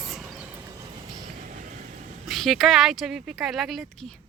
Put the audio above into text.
हे काय आईच्या बी पिकायला लागलेत की.